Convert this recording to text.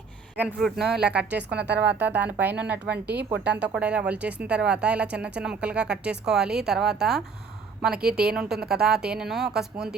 Dragon ఫ్రూట్ను ఇలా cut చేసుకున్న తర్వాత దానిపైన ఉన్నటువంటి పొట్టంతా కూడా ఇలా వలిచేసిన తర్వాత ఇలా చిన్న చిన్న ముక్కలుగా కట్ చేసుకోవాలి. తర్వాత మనకి తేనె ఉంటుంది కదా, ఆ తేనెను ఒక స్పూన్.